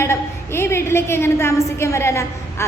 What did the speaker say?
Madam ഈ വീട്ടിലേക്ക് എങ്ങനെ താമസിക്കാൻ വരാനാ?